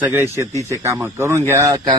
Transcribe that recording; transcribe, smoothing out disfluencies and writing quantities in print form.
सगळे शेतीचे कामं करून घ्या.